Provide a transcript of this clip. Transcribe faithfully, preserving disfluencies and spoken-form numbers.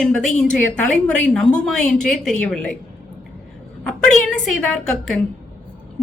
என்பதை இன்றைய தலைமுறை நம்புமா என்றே தெரியவில்லை. அப்படி என்ன செய்தார் கக்கன்?